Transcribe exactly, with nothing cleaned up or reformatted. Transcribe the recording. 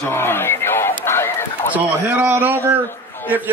Are. So head on over if you.